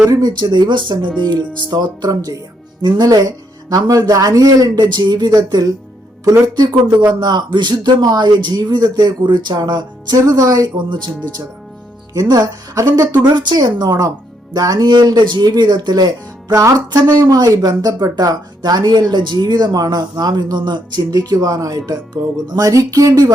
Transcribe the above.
ഒരുമിച്ച് ദൈവസന്നിധിയിൽ സ്തോത്രം ചെയ്യാം. ഇന്നലെ നമ്മൾ ദാനിയേലിന്റെ ജീവിതത്തിൽ പുലർത്തിക്കൊണ്ടുവന്ന വിശുദ്ധമായ ജീവിതത്തെക്കുറിച്ചാണ് ചെറുതായി ഒന്ന് ചിന്തിച്ചത്. ഇന്ന് അതിന്റെ തുടർച്ചയെന്നോണം ദാനിയേലിന്റെ ജീവിതത്തിലെ പ്രാർത്ഥനയുമായി ബന്ധപ്പെട്ട ദാനിയേലിന്റെ ജീവിതമാണ് നാം ഇന്നൊന്ന് ചിന്തിക്കുവാനായിട്ട് പോകുന്നത്. മരിക്കേണ്ടി